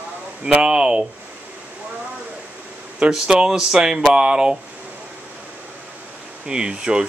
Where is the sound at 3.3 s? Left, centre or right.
Centre.